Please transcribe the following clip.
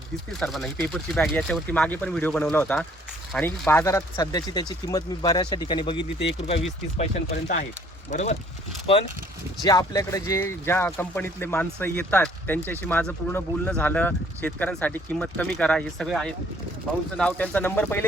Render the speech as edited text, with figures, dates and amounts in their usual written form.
दिसते सर्वांना ही पेपरची बॅग. याच्यावरती मागे पण व्हिडिओ बनवला होता आणि बाजारात सध्याची त्याची किंमत मी बऱ्याचशा ठिकाणी बघितली, ते 1 रुपया 20-30 पैशांपर्यंत आहे, बरोबर. पण जे आपल्याकडे ज्या कंपनीतले माणसं येतात त्यांच्याशी माझं पूर्ण बोलणं झालं, शेतकऱ्यांसाठी किंमत कमी करा, हे सगळे आहेत. भाऊंचं नाव, त्यांचा नंबर पहिले.